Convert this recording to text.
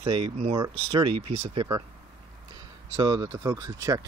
A more sturdy piece of paper so that the folks who checked.